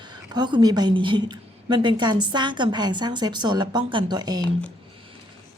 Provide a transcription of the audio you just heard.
เพราะคุณมีใบนี้ มันเป็นการสร้างกำแพงสร้าง safe zone และป้องกันตัวเอง